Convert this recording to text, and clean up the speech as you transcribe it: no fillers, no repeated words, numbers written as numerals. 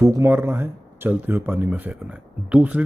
फूंक मारना है, चलते हुए पानी में फेंकना है। दूसरी।